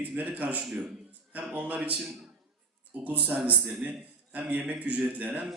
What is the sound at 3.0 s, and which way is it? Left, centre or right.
Speech, right.